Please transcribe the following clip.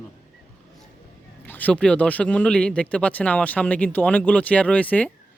সুপ্রিয় দর্শক মণ্ডলী, দেখতে পাচ্ছেন আমার সামনে কিন্তু অনেকগুলো চেয়ার রয়েছে।